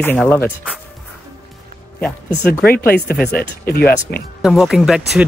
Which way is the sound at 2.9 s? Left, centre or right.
Left.